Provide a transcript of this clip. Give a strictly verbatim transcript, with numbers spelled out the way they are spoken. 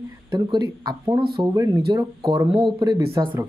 ତେଣୁକରି ଆପଣ ସବୁବେଳେ ନିଜର କର୍ମ ଉପରେ ବିଶ୍ୱାସ ରଖିବେ।